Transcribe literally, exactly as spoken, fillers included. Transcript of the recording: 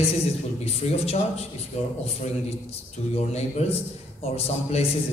It will be free of charge if you're offering it to your neighbors, or some places.